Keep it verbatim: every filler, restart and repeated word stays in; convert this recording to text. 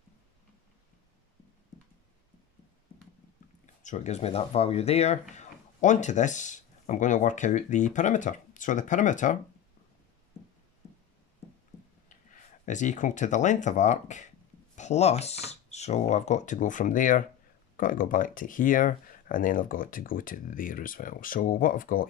So it gives me that value there. Onto this, I'm going to work out the perimeter. So the perimeter is equal to the length of arc plus, so I've got to go from there, got to go back to here, and then I've got to go to there as well. So what I've got